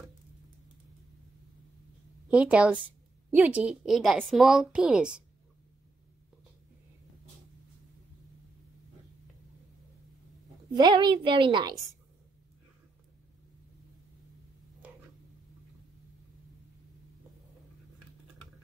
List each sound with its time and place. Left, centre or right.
2.2 s a woman's voice: centre
10.7 s a woman's voice: centre